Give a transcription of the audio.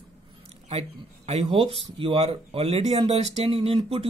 I hope you are already understanding input.